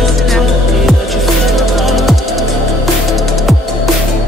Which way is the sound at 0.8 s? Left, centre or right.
Centre.